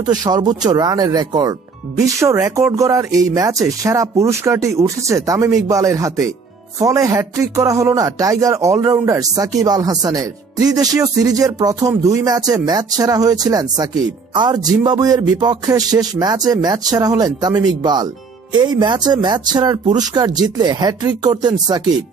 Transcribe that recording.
সর্বোচ্চ রানের রেকর্ড। বিশ্ব রেকর্ড গড়ার এই ম্যাচে সেরা পুরস্কারটি উঠেছে তামিম ইকবালের হাতে। ফলে হ্যাটট্রিক করা হলো না টাইগার অলরাউন্ডার সাকিব আল হাসানের। ত্রিদেশীয় সিরিজের প্রথম দুই ম্যাচে ম্যাচ সেরা হয়েছিলেন সাকিব, আর জিম্বাবুয়ের বিপক্ষে শেষ ম্যাচে ম্যাচ সেরা হলেন তামিম ইকবাল। এই ম্যাচে ম্যাচ সেরার পুরস্কার জিতলে হ্যাটট্রিক করতেন সাকিব।